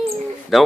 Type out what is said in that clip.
Don't.